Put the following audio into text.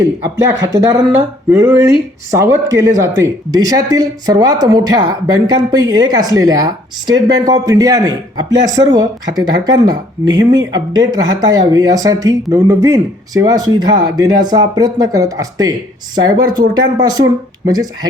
आपल्या खातेदारांना वेळोवेळी सावध केले जाते. देशातील सर्वात मोठ्या बँकांपैकी एक असलेल्या state bank of इंडियाने आपल्या सर्व खातेधारकांना नेहमी अपडेट राहता यावे यासाठी नवनवीन सेवा सुविधा देण्याचा प्रयत्न करत असते. सायबर चोरट्यांपासून म्हणजेच.